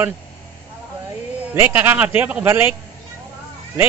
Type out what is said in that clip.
Lek, kakang ade apa kabar, Lek? Lek.